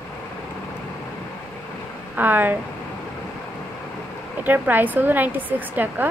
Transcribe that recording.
আর এটার প্রাইস হলো 96 টাকা।